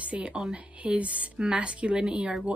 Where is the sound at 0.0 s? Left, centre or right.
Right.